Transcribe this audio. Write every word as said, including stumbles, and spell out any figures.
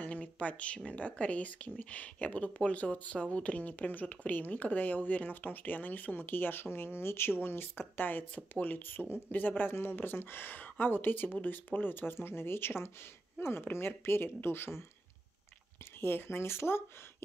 Патчами, да, корейскими. Я буду пользоваться в утренний промежуток времени, когда я уверена в том, что я нанесу макияж, у меня ничего не скатается по лицу безобразным образом. А вот эти буду использовать, возможно, вечером, ну, например, перед душем. Я их нанесла.